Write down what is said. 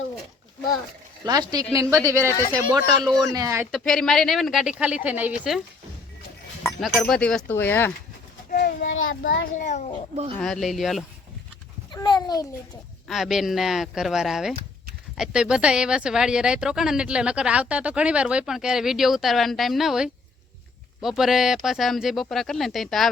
પ્લાસ્ટિકની ને બધી વેરાયટી છે, બોટલો ને. આજ તો ફેરી મારીને આવી ને ગાડી ખાલી થઈને આવી છે, નકર બધી વસ્તુ હોય. હા. હા, લઈ લ્યો, હાલો. મેં લઈ લીધું. આ બેન કરવારા આવે. આજ તો બધા એવા છે, વાડીએ રાત રોકાણ ને એટલે, નકર આવતા તો ઘણી વાર હોય, પણ ક્યારે વિડીયો ઉતારવાનો ટાઈમ ના હોય. બપોરે પાછા આમ જે બપોરા કરી લે ને ત્યાં તો આવે.